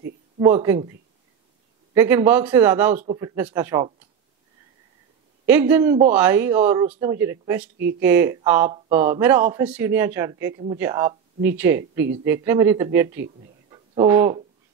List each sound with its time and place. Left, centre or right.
0.4 s speech: centre
2.0 s speech: centre
5.5 s speech: centre
7.7 s speech: right
8.0 s speech: centre
13.7 s a sound: centre